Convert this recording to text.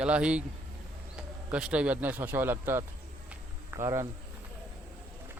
त्यालाही कष्ट वेदना सोसाव्या लागतात, कारण.